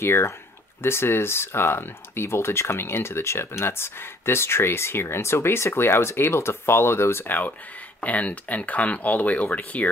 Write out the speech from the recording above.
Here, this is the voltage coming into the chip, and that's this trace here. And so basically I was able to follow those out and come all the way over to here.